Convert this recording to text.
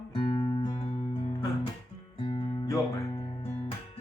โยกมา